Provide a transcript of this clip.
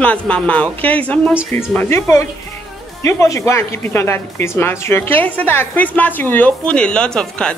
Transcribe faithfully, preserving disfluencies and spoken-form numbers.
Christmas, Mama, okay? It's almost Christmas. You both, you both should go and keep it under the Christmas tree, okay? So that Christmas you will open a lot of cards.